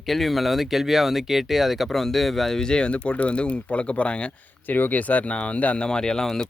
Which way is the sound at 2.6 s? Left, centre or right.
Centre.